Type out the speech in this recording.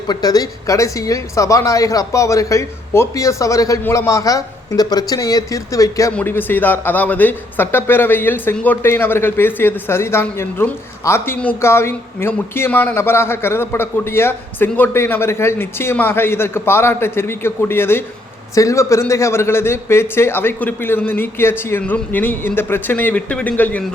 ஏற்பட்டது. கடைசியில் சபாநாயகர் அப்பா அவர்கள் OPS அவர்கள் மூலமாக இந்த பிரச்சனையை தீர்த்து வைக்க முடிவு செய்தார். அதாவது சட்டப்பேரவையில் செங்கோட்டையன் அவர்கள் பேசியது சரிதான் என்றும், அதிமுகவின் மிக முக்கியமான நபராக கருதப்படக்கூடிய செங்கோட்டையன் அவர்கள் நிச்சயமாக இதற்கு பாராட்டை தெரிவிக்கக்கூடியது செல்வ பெருந்தகை அவர்களது பேச்சை அவை குறிப்பிலிருந்து நீக்கியாச்சு என்றும், இனி இந்த பிரச்சனையை விட்டுவிடுங்கள் என்றும்.